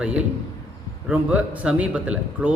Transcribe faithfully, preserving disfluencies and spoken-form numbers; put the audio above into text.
ரொம்ப சமீபத்தில் க்ளோ.